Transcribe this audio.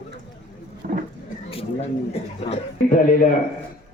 झालेल्या.